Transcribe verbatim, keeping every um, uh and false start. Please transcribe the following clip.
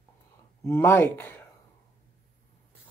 Mike.